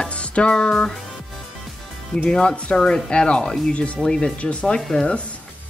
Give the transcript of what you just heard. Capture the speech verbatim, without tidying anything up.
Stir. You do not stir it at all. You just leave it just like this.